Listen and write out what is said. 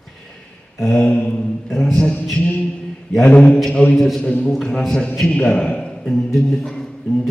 ራሳችንን ያለ ውጫዊ ተጽዕኖ ከራሳችን ጋር።